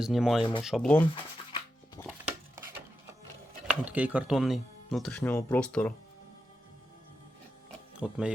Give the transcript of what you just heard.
Знімаємо шаблон. Ось такий картонний внутрішнього простору. От ми.